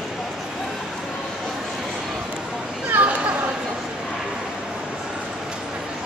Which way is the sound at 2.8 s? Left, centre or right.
Right.